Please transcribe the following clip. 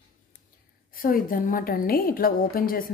So ఇదన్నమాట అండి. ఇట్లా ఓపెన్ చేసిన.